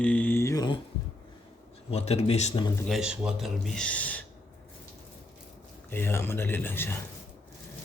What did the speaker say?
Yun, oh. Water base naman to guys, water base. Kaya madali lang siya.